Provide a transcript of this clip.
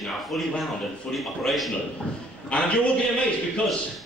Now fully wound and fully operational. And you will be amazed because